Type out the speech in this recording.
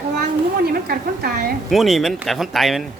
เพราะว่างูนี่มันกัดคนตาย งูนี่มันกัดคนตายมัน